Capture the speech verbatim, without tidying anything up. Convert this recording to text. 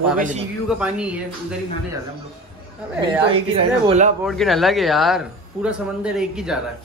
वो भी सी व्यू का पानी ही है, उधर ही नहाने जाते हैं हम लोग। अबे यार, एक ही किसने बोला पोर्ट गेट अलग है यार, पूरा समंदर एक ही जा रहा है।